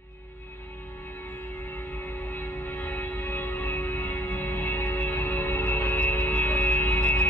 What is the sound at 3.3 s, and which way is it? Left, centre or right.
Music, left.